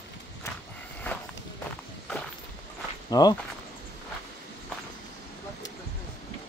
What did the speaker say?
No?